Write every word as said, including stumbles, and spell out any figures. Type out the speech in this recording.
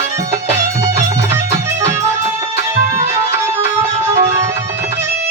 (no speech)